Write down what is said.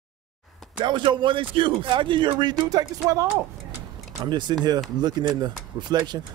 That was your one excuse. I'll give you a redo, take the sweater off. I'm just sitting here looking in the reflection.